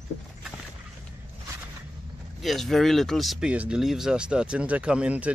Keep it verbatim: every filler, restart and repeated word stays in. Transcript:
There's very little space. The leaves are starting to come into